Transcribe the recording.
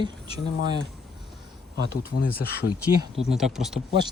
Чи немає? А тут вони зашиті. Тут не так просто побачити.